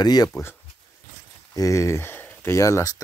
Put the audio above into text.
Pues que ya las